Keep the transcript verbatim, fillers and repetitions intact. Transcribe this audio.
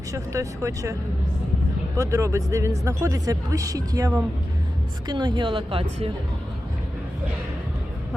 Якщо хтось хоче подробиць, де він знаходиться, пишіть, я вам скину геолокацію.